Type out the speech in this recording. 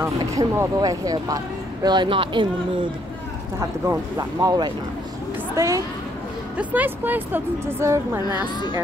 I came all the way here, but really not in the mood to have to go into that mall right now. Because this nice place doesn't deserve my nasty.